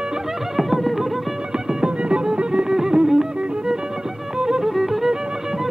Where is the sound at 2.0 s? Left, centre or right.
Right.